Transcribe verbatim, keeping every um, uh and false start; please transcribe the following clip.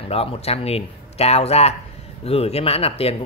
Đó, một trăm nghìn cào ra, gửi cái mã nạp tiền.